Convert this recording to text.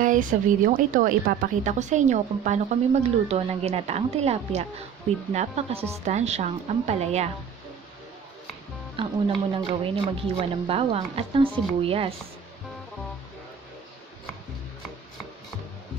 Guys, sa videong ito, ipapakita ko sa inyo kung paano kami magluto ng ginataang tilapia with napakasustansyang ampalaya. Ang una mo nang gawin ay maghiwa ng bawang at ng sibuyas.